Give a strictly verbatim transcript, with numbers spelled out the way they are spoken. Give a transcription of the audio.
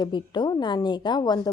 ಬಿಟ್ಟು ನಾನೀಗ ಒಂದು.